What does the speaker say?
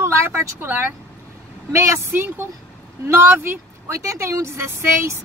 Celular particular, 65 9 81 16.